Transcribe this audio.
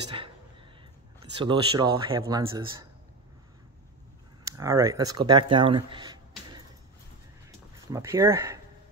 So those should all have lenses. All right, let's go back down from up here.